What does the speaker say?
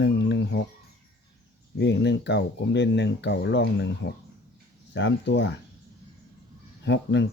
116 วิ่ง19กลมเล่น19ล่อง16 3ตัว6 1